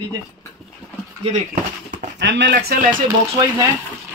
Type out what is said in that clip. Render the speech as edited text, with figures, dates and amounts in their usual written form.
दीजिए। ये देखिए M L XL ऐसे बॉक्स वाइज है।